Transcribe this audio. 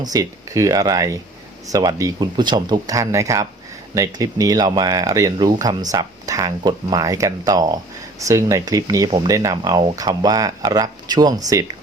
สิทธิ์คืออะไร สวัสดีคุณผู้ชมทุกท่านนะครับ ในคลิปนี้เรามาเรียนรู้คำศัพท์ทางกฎหมายกันต่อ ซึ่งในคลิปนี้ผมได้นำเอาคำว่ารับช่วงสิทธิ์